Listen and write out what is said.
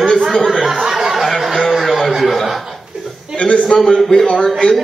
In this moment, I have no real idea. In this moment, we are in